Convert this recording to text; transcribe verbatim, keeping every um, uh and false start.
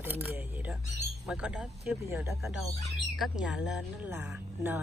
Đem về vậy đó mới có đất, chứ bây giờ đất ở đâu cất nhà lên nó là nền.